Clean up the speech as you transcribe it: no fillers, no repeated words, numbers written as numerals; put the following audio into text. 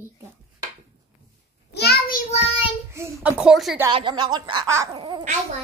Go. Yeah, we won. Of course you did. I won.